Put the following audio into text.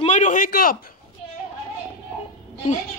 Might hang up.